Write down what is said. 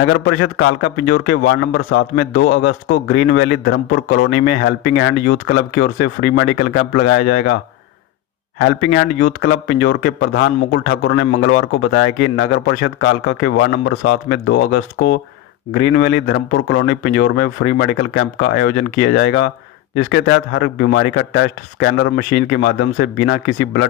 नगर परिषद कालका पिंजौर के वार्ड नंबर 7 में 2 अगस्त को green valley Dharampur colony में helping hand youth club की ओर से free medical camp लगाया जाएगा। Helping hand youth club Pinjore के प्रधान मुकुल ठाकुर ने मंगलवार को बताया कि नगर परिषद कालका के वार्ड नंबर 7 में 2 अगस्त को green valley Dharampur colony Pinjore में free medical camp का आयोजन किया जाएगा, जिसके तहत हर बीमारी का test scanner machine के माध्यम से बिना किसी ब्लड।